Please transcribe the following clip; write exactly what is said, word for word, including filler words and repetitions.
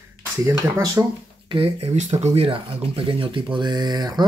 Siguiente paso, que he visto que hubiera algún pequeño tipo de error.